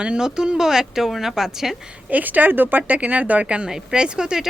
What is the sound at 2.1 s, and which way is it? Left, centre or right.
Speech, right.